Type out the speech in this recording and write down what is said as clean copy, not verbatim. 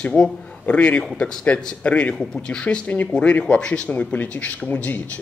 Всего Рериху, так сказать, Рериху-путешественнику, Рериху общественному и политическому деятелю.